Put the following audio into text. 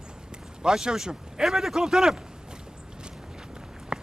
Başçavuşum. Emredin komutanım.